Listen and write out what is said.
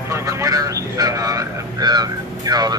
Proven winners, you know, the